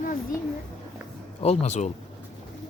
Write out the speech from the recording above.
Olmaz değil mi? Olmaz oğlum.